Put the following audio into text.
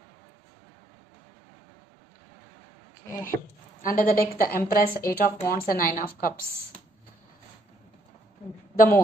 Okay. Under the deck, the Empress, Eight of Wands and Nine of Cups. The Moon.